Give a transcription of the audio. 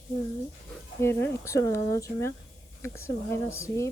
얘를 x로 나눠주면 x-2.